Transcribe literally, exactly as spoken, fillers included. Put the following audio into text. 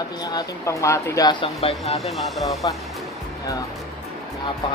Natin yung ating pangmatigasang bike natin mga tropa. Ayan. Napaka